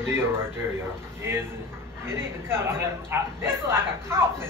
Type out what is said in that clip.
Deal right there, y'all. Is it? It even comes in this is like a coffin.